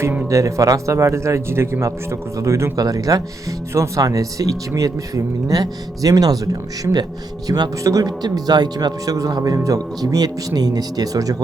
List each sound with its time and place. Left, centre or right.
0.3 s a man's voice: right
2.7 s speech: right